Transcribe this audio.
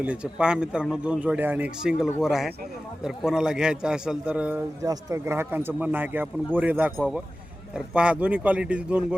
पहा मित्रांनो, दोन जोड्या आणि एक सिंगल गोरा आहे. जर कोणाला घ्यायचं असेल तर जास्त ग्राहकांचं म्हणणं आहे की आपण गोरे दाखवावं. तर पहा, दोन्ही क्वालिटीचे दोन गोरे.